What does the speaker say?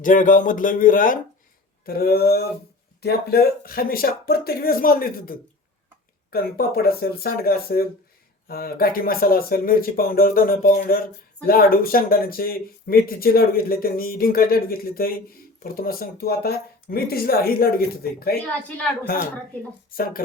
जळगावमधलं विरार. तर ते आपलं हमेशा प्रत्येक वेळेस माल देत होतं, कारण पापड असेल, सांडगा असेल, गाठी मसाला असेल, मिरची पावडर, धना पावडर, लाडू, शेंगदाण्याचे, मेथीचे लाडू घेतले त्यांनी, डिंकाचे लाडू घेतले ते. पण तुम्हाला सांगतो, आता मेथीचे ही लाडू घेतले ते काय तिळाचे लाडू संक्रांतीला. संक्रांत.